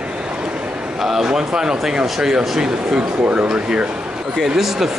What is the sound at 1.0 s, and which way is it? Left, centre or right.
Speech, centre.